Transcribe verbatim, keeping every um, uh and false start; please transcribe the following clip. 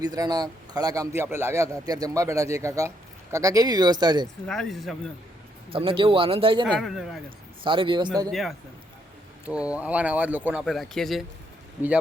મિત્રના ખડા કામથી આપણે લાવ્યા હતા. અત્યારે જમવા બેઠા છે કાકા. કાકા, કેવી વ્યવસ્થા છે? સારી છે સમજો. તમને કેવું આનંદ થાય છે ને? આનંદ લાગે. સારી વ્યવસ્થા છે. વ્યવસ્થા. તો આવા ને આવા જ લોકોને આપણે રાખીએ છીએ. બીજા.